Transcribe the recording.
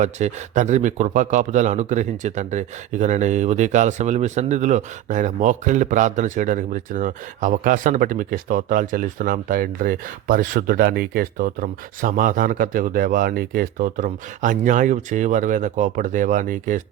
వచ్చి తండ్రి మీ కృపా కాపుదలు అనుగ్రహించి తండ్రి, ఇక నేను ఈ ఉదయకాల సమయంలో మీ సన్నిధిలో నాయన మోకరిల్లి ప్రార్థన చేయడానికి మీరు ఇచ్చిన అవకాశాన్ని బట్టి మీకు స్తోత్రాలు చెల్లిస్తున్నాం తండ్రి. పరిశుద్ధుడా నీకే స్తోత్రం, సమాధానకర్త దేవా నీకే స్తోత్రం, అన్యాయం చేయవారి మీద కోపడు దేవా నీకే.